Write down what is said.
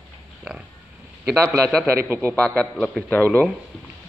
Nah, kita belajar dari buku paket lebih dahulu.